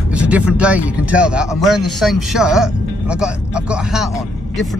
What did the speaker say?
It's a different day, you can tell that. I'm wearing the same shirt, but I've got a hat on. Different.